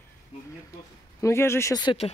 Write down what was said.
Ну, нет досок. Ну я же сейчас это...